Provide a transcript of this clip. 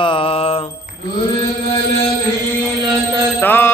दुर्बल।